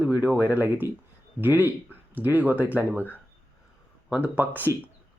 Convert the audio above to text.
Video viral ಆಗೈತಿ. ಗಿಳಿ ಗಿಳಿ ಗೊತ್ತೈತ್ಲ ನಿಮಗೆ? ಒಂದು ಪಕ್ಷಿ.